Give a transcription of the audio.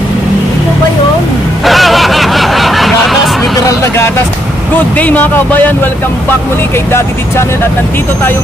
Ito ba yun? Gatas, literal na gatas. Good day mga kabayan, welcome back muli kay Daddy D Channel at nandito tayo.